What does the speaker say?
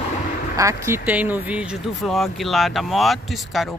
Aqui tem no vídeo do vlog lá da moto, Scarou.